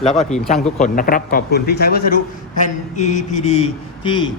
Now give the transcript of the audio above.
แล้วก็ทีมช่างทุกคนนะครับ ขอบคุณที่ใช้วัสดุแผ่น EPD ที่